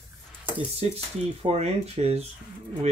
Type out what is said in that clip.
is 64 inches.